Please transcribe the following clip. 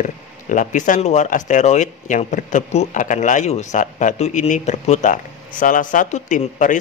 Lapisan luar asteroid yang berdebu akan layu saat batu ini berputar. Salah satu tim.